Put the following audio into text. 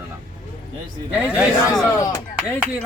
Jai Sriram. Jai Sriram.